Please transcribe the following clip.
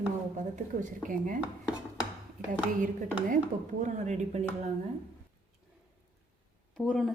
மாவு பதத்துக்கு வச்சுருக்கேங்க. இது அப்படியே இருக்கட்டுங்க. இப்போ பூரணம் ரெடி பண்ணிடலாங்க. பூரணம்.